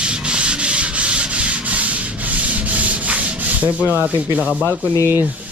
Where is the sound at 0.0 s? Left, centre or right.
Centre.